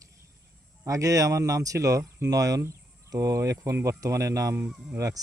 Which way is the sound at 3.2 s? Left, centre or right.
Right.